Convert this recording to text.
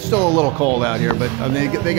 Still a little cold out here, but I mean, they